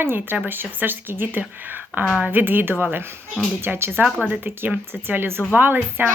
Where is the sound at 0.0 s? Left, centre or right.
Right.